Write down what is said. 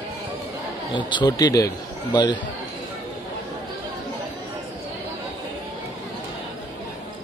छोटी डेग बारी।